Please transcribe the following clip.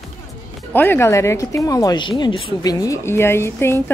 Olha, galera, aqui tem uma lojinha de souvenir e aí tem